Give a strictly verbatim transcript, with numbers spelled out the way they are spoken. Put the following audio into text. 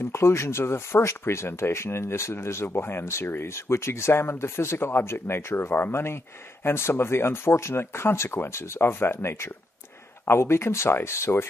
Conclusions of the first presentation in this Invisible Hand series, which examined the physical object nature of our money and some of the unfortunate consequences of that nature. I will be concise, so if